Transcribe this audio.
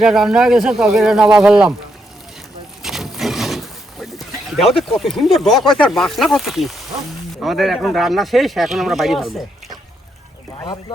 রান্না হয়ে গেছে, তরকারিটা নামা ফেললাম। দেখো তো কত সুন্দর ডক হয়েছে, আর বাসনা কত কি। আমাদের এখন রান্না শেষ, এখন আমরা বাইরে ফেলবো।